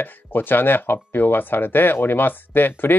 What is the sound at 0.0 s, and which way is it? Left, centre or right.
Speech, left.